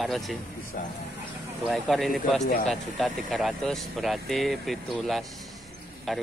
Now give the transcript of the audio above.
Pak Roji? Bisa. Dua ekor ini, Bos, 3.300.000 berarti 17 karo.